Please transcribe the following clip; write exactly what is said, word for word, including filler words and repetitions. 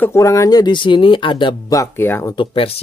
Kekurangannya di sini ada bug ya untuk versi.